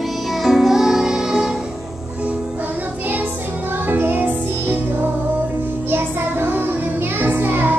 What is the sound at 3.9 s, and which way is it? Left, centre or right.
Music, right.